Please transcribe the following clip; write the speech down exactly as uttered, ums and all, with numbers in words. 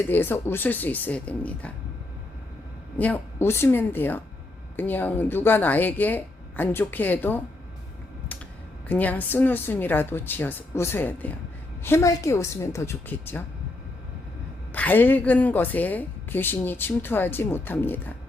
대해서 웃을 수 있어야 됩니다. 그냥 웃으면 돼요. 그냥 누가 나에게 안 좋게 해도 그냥 쓴웃음이라도 지어서 웃어야 돼요. 해맑게 웃으면 더 좋겠죠. 밝은 것에 귀신이 침투하지 못합니다.